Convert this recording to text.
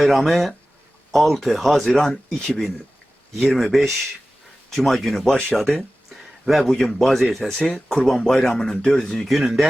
Bayramı 6 Haziran 2025 Cuma günü başladı ve bugün Pazartesi Kurban Bayramı'nın dördüncü gününde.